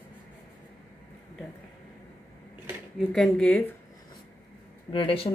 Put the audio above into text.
Done. You can give gradation.